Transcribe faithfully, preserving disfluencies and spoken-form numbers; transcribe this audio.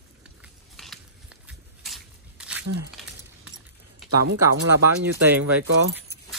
Tổng cộng là bao nhiêu tiền vậy cô?